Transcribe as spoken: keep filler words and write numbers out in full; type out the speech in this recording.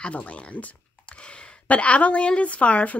Avaland. But Avaland is far from